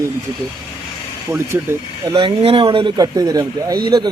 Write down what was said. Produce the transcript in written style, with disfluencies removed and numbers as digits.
വിളിച്ചിട്ട് പൊളിച്ചിട്ട് അല്ല എങ്ങനെ വേണേലും കട്ട് ചെയ്ത് തരാൻ പറ്റും. അതിലൊക്കെ.